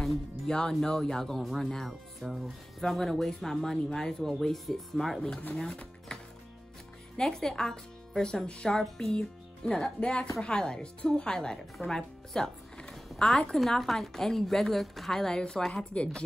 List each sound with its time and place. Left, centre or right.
0.0 s music: centre
0.7 s speech: centre
7.2 s speech: centre